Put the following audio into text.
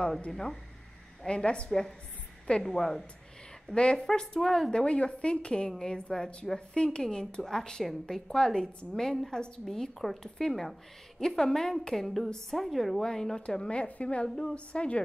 You know, and that's where third world. The first world, the way you're thinking is that you're thinking into action. The equality, men has to be equal to female. If a man can do surgery, why not a female do surgery?